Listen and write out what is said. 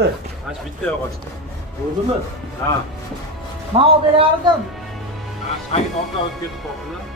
Mana shu bitta yog'ochda. Bo'ldimi? Ha. Men olib berardim. Ha, shagit orqaga o'tib ketib qoldi.